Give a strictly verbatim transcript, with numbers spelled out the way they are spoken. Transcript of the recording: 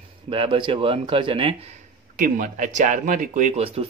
બરાબર છે, વહન ખર્ચ અને કિંમત, આ ચારમાંથી કોઈ એક વસ્તુ.